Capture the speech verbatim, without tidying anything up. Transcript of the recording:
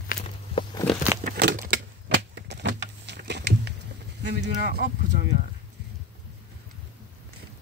نمی‌دونم آب کجا میاره.